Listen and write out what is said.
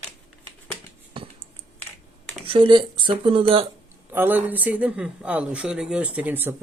Şöyle sapını da alabilseydim. Aldım. Şöyle göstereyim sapını.